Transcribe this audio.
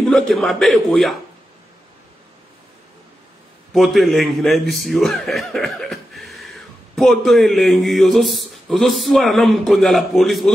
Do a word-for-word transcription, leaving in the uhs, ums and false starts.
Bino ke mabe ekoya. Poto elengi, nayebisi yo. Poto elengi, ozoswana na mokonzi ya la police.